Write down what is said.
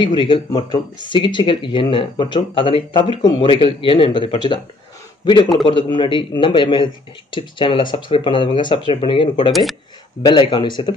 அறிகுறிகள் மற்றும் சிகிச்சைகள் என்ன மற்றும் அதனை தவிர்க்கும் முறைகள் என்ன என்பதை பற்றி தான். வீடியோக்குள்ளே போகிறதுக்கு முன்னாடி நம்ம எம்ஐ டிப்ஸ் சேனலை சப்ஸ்கிரைப் பண்ணாதவங்க சப்ஸ்கிரைப் பண்ணுங்க, கூடவே பெல் ஐக்கான் சேர்த்து.